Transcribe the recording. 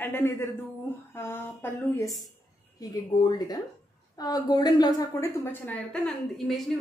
And then ಇದರದ್ದು ಪಲ್ಲು S ಹೀಗೆ gold ಇದೆ. ಗೋಲ್ಡನ್ ಬ್ಲೌಸ್ ಹಾಕೊಂಡ್ರೆ ತುಂಬ ಚೆನ್ನಾಗಿರುತ್ತೆ. ನನ್ನ ಇಮೇಜ್ ನೀವು.